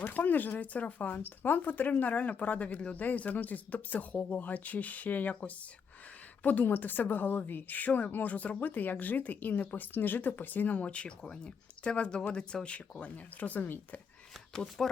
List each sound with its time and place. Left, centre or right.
0.0 s a woman's voice: left
14.5 s speech: centre